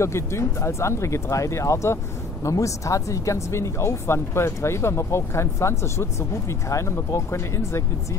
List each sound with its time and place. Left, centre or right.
0.0 s speech: left